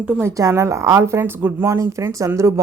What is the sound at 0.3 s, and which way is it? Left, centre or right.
Speech, right.